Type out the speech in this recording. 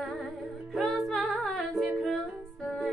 Cross my heart as you cross the line.